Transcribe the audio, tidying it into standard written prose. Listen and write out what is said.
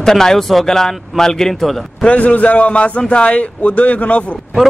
Tanna ay u soo galaan maalgelintooda. Ra'iisul wasaare, waa mahadsan tahay, waddooyinka noo fur. War.